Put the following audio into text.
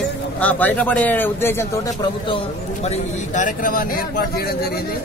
బయటపడే ఉద్దేశంతో ప్రభుత్వం మరి ఈ కార్యక్రమాన్ని ఏర్పాటు చేయడం జరిగింది.